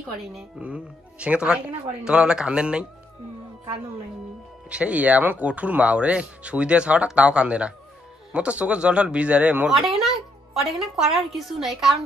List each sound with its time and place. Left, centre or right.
0.6 s speech: right
4.6 s speech: right
9.8 s a woman's voice: centre